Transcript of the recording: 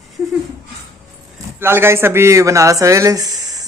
फिलहाल गाइस अभी बनारस।